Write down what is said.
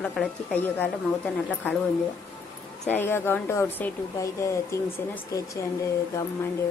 கலச்சி கையை காலை முகத்தை நல்லா கழுவ வேண்டியது. So I have gone to outside to buy the things, sketch and gum and.